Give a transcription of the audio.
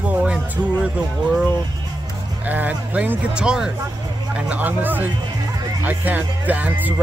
And tour the world and playing guitar. And honestly, I can't dance.